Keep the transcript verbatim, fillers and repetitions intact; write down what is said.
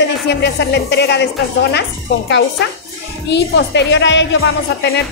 De diciembre hacer la entrega de estas donas con causa y posterior a ello vamos a tener.